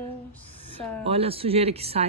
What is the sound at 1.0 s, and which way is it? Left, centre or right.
Speech, centre.